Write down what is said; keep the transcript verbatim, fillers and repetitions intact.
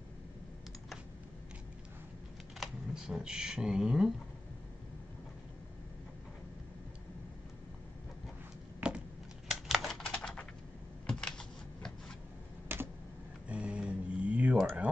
So that's Shane. And you are out.